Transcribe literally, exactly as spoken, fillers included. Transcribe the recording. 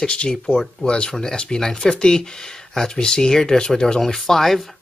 six G port was from the S B nine fifty. As we see here, that's where there was only five.